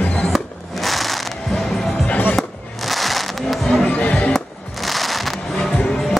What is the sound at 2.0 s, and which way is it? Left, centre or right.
Music, left.